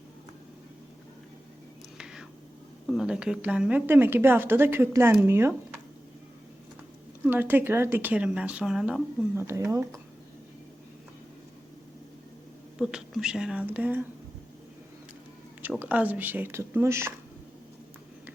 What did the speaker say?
Bunda da köklenme yok. Demek ki bir haftada köklenmiyor. Bunları tekrar dikerim ben sonradan. Bunda da yok. Bu tutmuş herhalde. Çok az bir şey tutmuş.